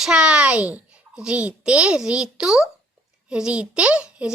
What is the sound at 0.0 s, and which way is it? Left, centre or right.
A child's voice, centre.